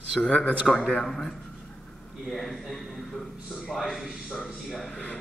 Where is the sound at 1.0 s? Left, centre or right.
Centre.